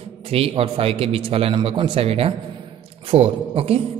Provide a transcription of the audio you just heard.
3 और 5 के बीच वाला नंबर कौन सा है बेटा? 4। ओके।